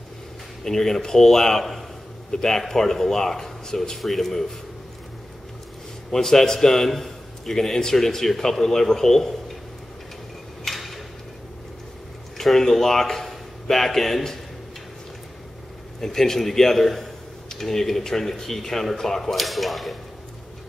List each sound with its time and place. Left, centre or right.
0.7 s speech: centre
6.1 s speech: centre
10.6 s tick-tock: centre
12.4 s speech: centre
16.0 s speech: centre